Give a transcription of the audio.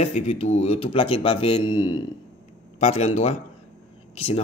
Epi tou, yo tou plake l pa 20, pa 33, ki se nan.